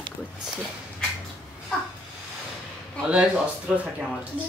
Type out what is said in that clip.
করছে। অলওয়েজ অস্ত্র থাকে আমার কাছে।